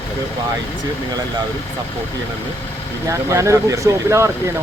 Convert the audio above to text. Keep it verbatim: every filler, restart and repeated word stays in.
വായിച്ച് നിങ്ങളെല്ലാവരും സപ്പോർട്ട് ചെയ്യണമെന്ന് ഞാനൊരു ബുക്ക് ഷോപ്പിലാണ് വർക്ക് ചെയ്യണം.